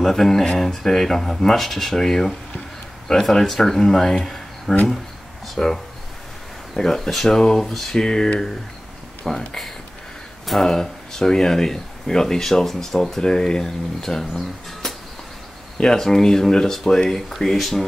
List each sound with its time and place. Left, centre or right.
0.0 s speech: centre
5.6 s speech: centre
10.4 s speech: centre
10.7 s speech: centre
13.2 s speech: centre
15.8 s speech: centre